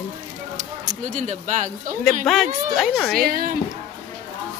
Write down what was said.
Including the bags. Oh the bags, I know, right? Yeah.